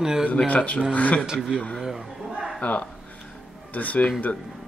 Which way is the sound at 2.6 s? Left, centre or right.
Left.